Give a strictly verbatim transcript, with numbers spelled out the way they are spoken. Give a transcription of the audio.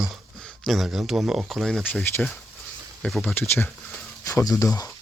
Nie nagram. Tu mamy o kolejne przejście. Jak popatrzycie, wchodzę do